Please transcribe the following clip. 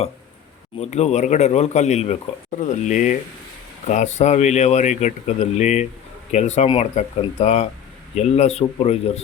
ಮೊದಲು ಹೊರಗಡೆ roll call ನಿಲ್ಲಬೇಕು. ಚಿತ್ರದಲ್ಲಿ ಕಸ ವಿಲೇವಾರಿ ಘಟಕದಲ್ಲಿ ಕೆಲಸ ಮಾಡ್ತಕ್ಕಂಥ ಎಲ್ಲ ಸೂಪರ್ವೈಸರ್ಸ್.